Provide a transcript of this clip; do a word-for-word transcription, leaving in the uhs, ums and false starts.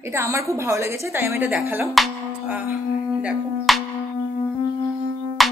এটা আমার খুব ভালো লেগেছে, তাই আমি এটা দেখালাম। দেখো।